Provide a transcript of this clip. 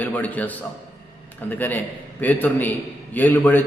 ఏలుబడి చేస్తాం. అందుకనే పేతుర్ని ఏలుబడి.